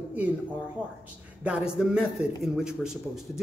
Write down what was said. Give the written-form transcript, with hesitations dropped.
In our hearts. That is the method in which we're supposed to do.